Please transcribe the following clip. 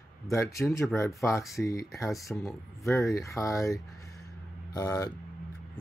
That gingerbread Foxy has some very high